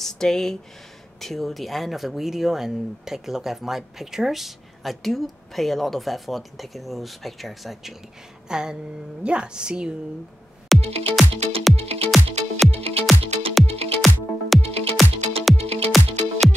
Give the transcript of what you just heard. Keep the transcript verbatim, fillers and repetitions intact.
Stay till the end of the video and take a look at my pictures. I do pay a lot of effort in taking those pictures actually. And yeah, see you.